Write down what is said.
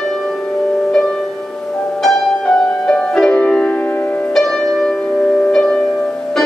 (no speech)